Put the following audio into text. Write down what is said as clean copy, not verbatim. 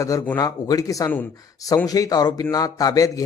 सदर गुन्हा उघडकीस आणून संशयित आरोपींना ताब्यात.